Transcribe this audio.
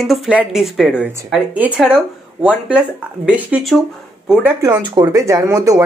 কিন্তু flat display রয়েছে। আর এছাড়াও ওয়ানপ্লাস বেশ কিছু প্রোডাক্ট লঞ্চ করবে, যার মধ্যে।